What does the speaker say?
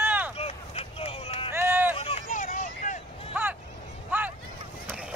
Let's go, O-line. Hot, hot.